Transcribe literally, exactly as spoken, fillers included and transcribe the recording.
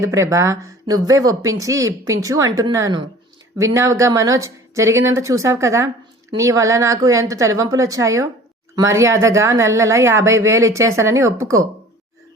ప్రభా, నువ్వే ఒప్పించి ఇప్పించు అంటున్నాను. విన్నావుగా మనోజ్, జరిగిందంతా చూసావు కదా. నీ వల్ల నాకు ఎంత తలవంపులు వచ్చాయో. మర్యాదగా నెల నెల యాభై వేలు ఇచ్చేస్తానని ఒప్పుకో.